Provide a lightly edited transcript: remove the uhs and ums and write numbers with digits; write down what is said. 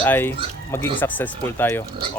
Ay maging successful tayo.